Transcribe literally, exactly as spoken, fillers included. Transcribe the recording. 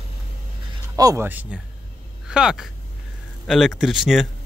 O właśnie, hak elektrycznie.